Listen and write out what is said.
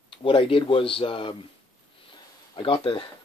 What I did was I got the